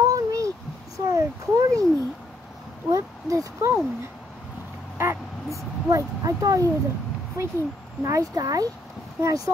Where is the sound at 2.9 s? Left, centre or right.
Right.